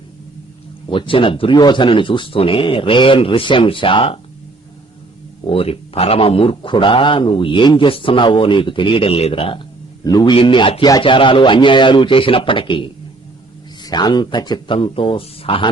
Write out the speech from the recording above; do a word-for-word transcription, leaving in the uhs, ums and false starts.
వచ్చిన దుర్యోధనుని చూస్తూనే, రే నృశంస, ఓరి పరమ మూర్ఖుడా, నువ్వు ఏం చేస్తున్నావో నీకు తెలియడం లేదురా. నువ్వు ఇన్ని అత్యాచారాలు అన్యాయాలు చేసినప్పటికీ శాంత చిత్తంతో సహన.